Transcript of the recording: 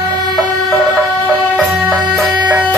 (no speech)